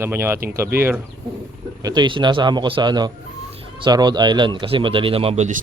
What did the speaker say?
Naman yung ating kabir. Ito yung sinasama ko sa ano, sa Rhode Island kasi madali naman.